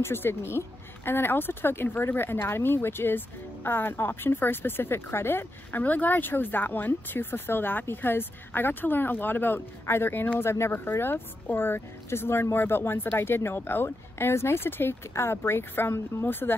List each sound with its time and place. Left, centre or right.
0.0 s speech: left